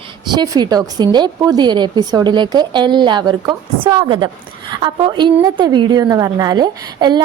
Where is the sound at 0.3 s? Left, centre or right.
Centre.